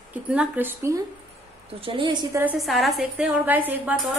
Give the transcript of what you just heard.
कितना क्रिस्पी है। तो चलिए इसी तरह से सारा सेकते हैं। और गाइस एक बात और।